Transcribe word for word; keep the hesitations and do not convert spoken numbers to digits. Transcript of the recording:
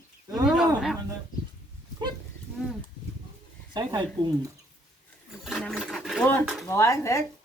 เออมันเลย อืม ใช้ไข่ปรุง กินน้ำมันขัด โอ้ยบ่ไหวเผ็ด